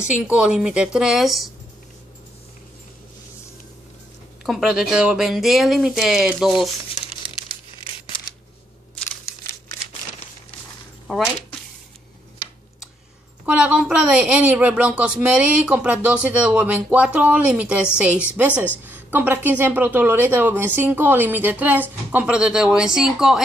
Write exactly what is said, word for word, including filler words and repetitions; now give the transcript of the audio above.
cinco, límite tres. Compras dos te devuelven diez, límite dos. Alright. Con la compra de Any Revlon Cosmetics, compras dos y te devuelven cuatro, límite seis veces. Compras quince en productos L'Oreal, te devuelven cinco, límite tres. Compras dos te devuelven cinco.